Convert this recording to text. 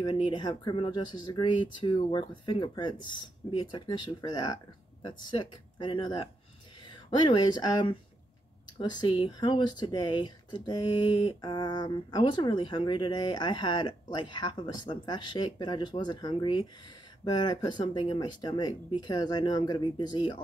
Even need to have a criminal justice degree to work with fingerprints and be a technician for that. That's sick. I didn't know that. Well, anyways, let's see. How was today? Today, I wasn't really hungry today. I had like half of a SlimFast shake, but I just wasn't hungry. But I put something in my stomach because I know I'm going to be busy.